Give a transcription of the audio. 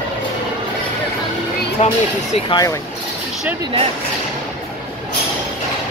Tell me if you see Kylie. She should be next.